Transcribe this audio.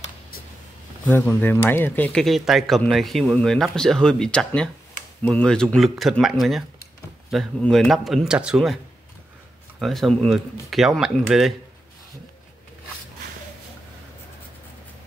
Đây, còn về máy, cái tay cầm này khi mọi người nắp nó sẽ hơi bị chặt nhé. Mọi người dùng lực thật mạnh vào nhé. Đây, mọi người nắp ấn chặt xuống này. Đấy, xong mọi người kéo mạnh về đây.